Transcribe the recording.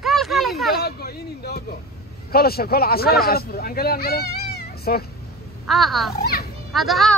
Kaale, kaale, kaale. Ndogo, hii ni ndogo. Kola kola casho, kola casho. Angalia, angalia. Soo. Ah ah. Hada.